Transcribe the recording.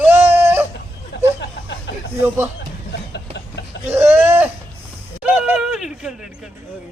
Ayyappa. ಹಿಡ್ಕೊಂಡ್ರಿ ಹಿಡ್ಕೊಂಡ್ರಿ.